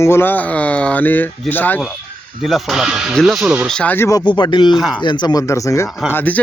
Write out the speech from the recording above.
सांगोला आणि जिल्हा सोलापूर. जिल्हा सोलापूर, शहाजी बापू पाटील यांचा मतदारसंघ. आधीच्या.